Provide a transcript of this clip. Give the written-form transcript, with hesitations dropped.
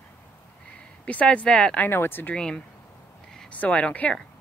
Besides that, I know it's a dream, so I don't care.